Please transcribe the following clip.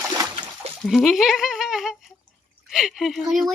เขาเรียกว่า